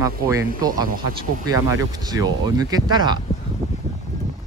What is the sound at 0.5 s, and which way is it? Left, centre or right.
Speech, right.